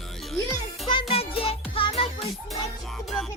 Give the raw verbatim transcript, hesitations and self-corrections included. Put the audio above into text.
Yunus, sen bence parmak boyasını yakışıklı.